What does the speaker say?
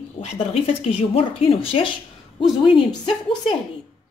واحد الرغيفات كيجيو مرقين وهشاش وزوينين بزاف وساهلين.